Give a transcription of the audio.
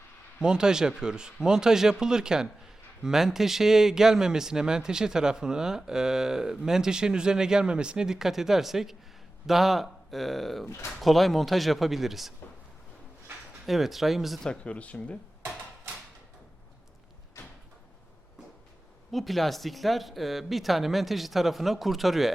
Montaj yapıyoruz. Montaj yapılırken menteşeye gelmemesine, menteşe tarafına, menteşenin üzerine gelmemesine dikkat edersek daha kolay montaj yapabiliriz. Evet, rayımızı takıyoruz şimdi. Bu plastikler bir tane menteşe tarafına kurtarıyor.